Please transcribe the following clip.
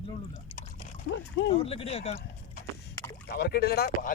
കവർക്കിടില്ലടാ.